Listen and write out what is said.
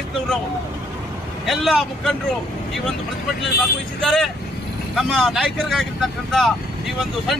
ಎಲ್ಲ ಮುಖಂಡರು ಈ ಒಂದು ಪ್ರತಿಭಟನೆಯಲ್ಲಿ ಭಾಗವಹಿಸಿದ್ದಾರೆ. ನಮ್ಮ ನಾಯಕರಿಗಾಗಿರ್ತಕ್ಕಂಥ ಈ ಒಂದು ಸಣ್ಣ.